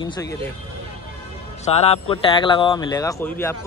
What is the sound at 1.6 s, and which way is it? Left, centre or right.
Speech, centre.